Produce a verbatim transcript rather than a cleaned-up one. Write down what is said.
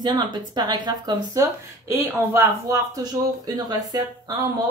En petit paragraphe comme ça. Et on va avoir toujours une recette en mauve.